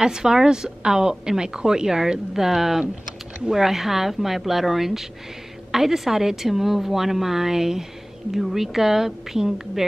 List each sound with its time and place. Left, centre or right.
0.0 s a woman's voice: right